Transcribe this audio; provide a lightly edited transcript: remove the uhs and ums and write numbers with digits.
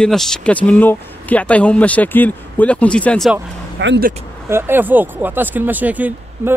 الناس شكات منه كيعطيهم مشاكل، ولا كنتي انت عندك ايفوك وعطاتك المشاكل.